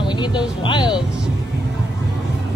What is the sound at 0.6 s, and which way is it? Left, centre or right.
Music, centre.